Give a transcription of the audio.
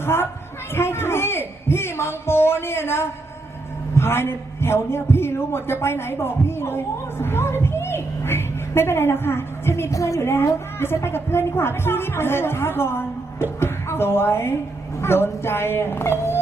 ครับ ใช่ค่ะ นี่พี่มังโปเนี่ยนะ ภายในแถวเนี้ยพี่รู้หมดจะไปไหนบอกพี่เลย โอ้สุดยอดเลยพี่ ไม่เป็นไรหรอกค่ะ ฉันมีเพื่อนอยู่แล้วเดี๋ยวฉันไปกับเพื่อนดีกว่า พี่รีบไปเถอะ ช้าก่อน สวย โดนใจอะ